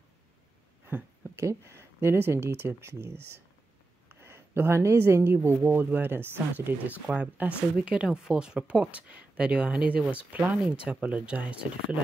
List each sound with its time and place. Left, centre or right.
1.3 s speech: right
4.1 s a sound: right
4.9 s speech: right